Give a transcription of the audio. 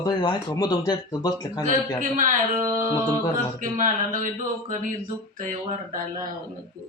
आहे का मुद्दाम त्यात बसले खाणार ते गपकी आता. मारो. मुद्दाम करणार ते. गपकी मला लय डोकं नी दुखतंय, वरडायला नको.